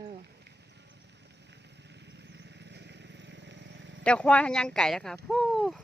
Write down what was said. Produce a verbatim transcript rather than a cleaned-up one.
แต่ควายยังไก่แล้วค่ะผู้